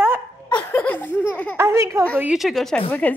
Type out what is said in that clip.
I think, Coco, you should go check because